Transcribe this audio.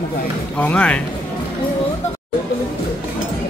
Oo nga eh.